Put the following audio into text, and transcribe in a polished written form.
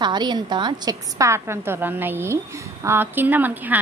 Sorry అంతా checks ప్యాటర్న్తో run అయ్యి కింద మనకి.